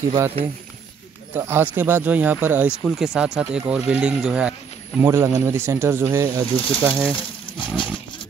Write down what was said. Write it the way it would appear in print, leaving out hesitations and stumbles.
की बात है। तो आज के बाद जो यहाँ पर स्कूल के साथ साथ एक और बिल्डिंग जो है मॉडल आंगनबाड़ी सेंटर जो है जुड़ चुका है।